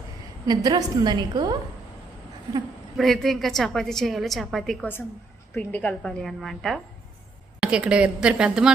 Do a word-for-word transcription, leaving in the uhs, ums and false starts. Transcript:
నిద్ర వస్తుందా నీకు? ఇప్పుడైతే ఇంకా చపాతీ చేయాలి. చపాతీ కోసం పిండి కలపాలి అనమాట. నాకు ఇక్కడ ఇద్దరు పెద్ద.